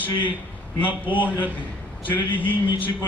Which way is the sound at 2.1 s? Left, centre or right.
Left.